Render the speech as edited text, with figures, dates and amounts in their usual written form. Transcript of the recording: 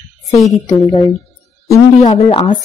செய்தித்துளிகள். இந்தியாவில்.